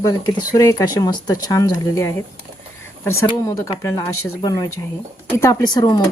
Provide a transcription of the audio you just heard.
बघा किती सुरेख असे मस्त छान झालेले आहेत. तर सर्व मोदक आपल्याला असेच बनवायचे आहे. इथं आपले सर्व मोदक.